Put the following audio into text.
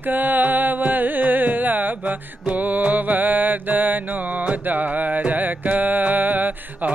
Vallabha ಗೋವರ್ಧನೋದ್ಧಾರಕ.